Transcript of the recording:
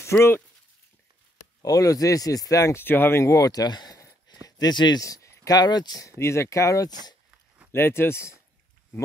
Fruit. All of this is thanks to having water. This is carrots. These are carrots, lettuce.